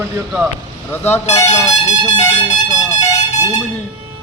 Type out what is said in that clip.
యొక్క రజాకారుల దేశముఖుల యొక్క భూమిని.